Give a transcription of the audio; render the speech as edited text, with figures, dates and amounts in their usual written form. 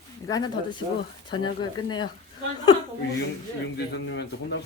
이거 하나 더 드시고 저녁을 끝내요. 이용 대사님한테 혼날.